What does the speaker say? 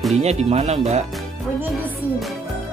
Belinya di mana, Mbak? Belinya di sini.